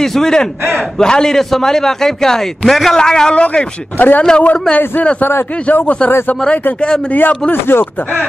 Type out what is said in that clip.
Sweden waxaa la yidhi Soomaali baa qayb ka ahayd. Meeqa lacagaha loo qaybshay? Aryaadhaha, war ma haysina, saraakiisha ugu sarraysa Maraykanka ee Minneapolis joogta.